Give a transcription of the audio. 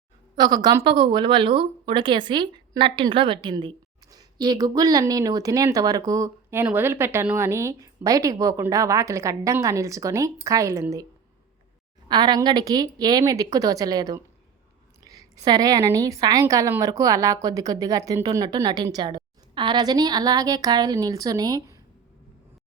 ఒక గంపకు ఉలవలు ఉడకేసి నట్టింట్లో పెట్టింది. ఈ గుగ్గుళ్ళన్నీ నువ్వు తినేంత వరకు నేను వదిలిపెట్టను అని బయటికి పోకుండా వాకిలికి అడ్డంగా నిల్చుకొని కాయలుంది. ఆ రంగడికి ఏమీ దిక్కు తోచలేదు. సరే అనని సాయంకాలం వరకు అలా కొద్ది కొద్దిగా తింటున్నట్టు నటించాడు. ఆ రజని అలాగే కాయలు నిల్చుని.